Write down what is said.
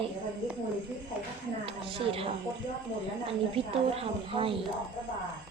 สีเทา อันนี้พี่โต้ทำให้ ละอองพระบาท